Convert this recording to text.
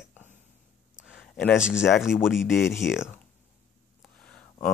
And that's exactly what he did here.